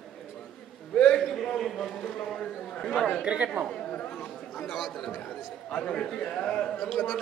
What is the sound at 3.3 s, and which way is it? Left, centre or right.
Speech, right.